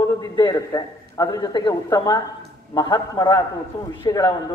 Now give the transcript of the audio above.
ಓದೋದಿದ್ದೇ ಇರುತ್ತೆ. ಅದ್ರ ಜೊತೆಗೆ ಉತ್ತಮ ಮಹಾತ್ಮರ ಅಥವಾ ಉತ್ತಮ ವಿಷಯಗಳ ಒಂದು.